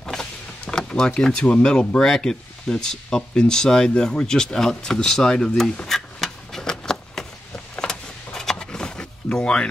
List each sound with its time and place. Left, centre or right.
0.0 s speech: centre
5.6 s a sound: centre
7.8 s power windows: centre